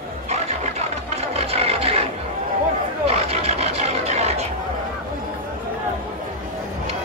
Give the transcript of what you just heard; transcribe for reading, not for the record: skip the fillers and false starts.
Hai că plecat de.